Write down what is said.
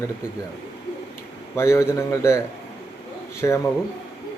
സംഘടിപ്പിക്കുകയാണ്. വയോജനങ്ങളുടെ ക്ഷേമവും.